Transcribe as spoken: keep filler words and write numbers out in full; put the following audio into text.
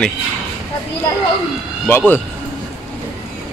Ni. Buat apa?